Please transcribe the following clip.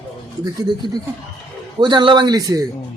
দেখি দেখি দেখি, ওই জানলা ভাঙিলিছে।